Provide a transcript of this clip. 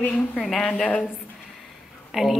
Fernando's, and